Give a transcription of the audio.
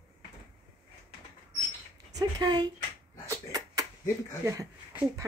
It's okay. Last bit. Here we go. Yeah. Whole